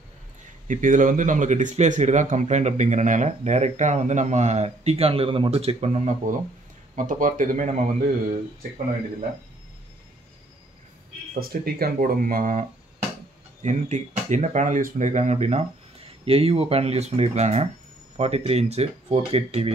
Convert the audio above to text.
இப்போ இதில் வந்து நம்மளுக்கு டிஸ்பிளே சைடு தான் கம்ப்ளைண்ட் அப்படிங்கிறனால டைரெக்டாக வந்து நம்ம டீகான்லேருந்து மட்டும் செக் பண்ணோம்னா போதும். மற்ற பார்ட் எதுவுமே நம்ம வந்து செக் பண்ண வேண்டியதில்லை. ஃபஸ்ட்டு டீகான் போர்டு என்ன பேனல் யூஸ் பண்ணியிருக்காங்க அப்படின்னா AUO panel use பண்ணியிருக்காங்க. 43 inch 4K TV.